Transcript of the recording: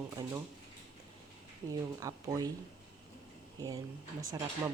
Ano, yung apoy. Yan, masarap.